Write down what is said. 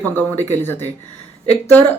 हंगामामध्ये केली जाते. एकतर.